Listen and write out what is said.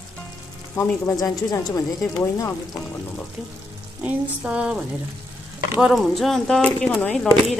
मम्मीकोमा जान्छु जान्छु भन्दै थियो, गइनँ। अघि फोन गर्नुभएको थियो, आइनुहोस् त भनेर। गरम हुन्छ अन्त के गर्नु है, लडिरहेको।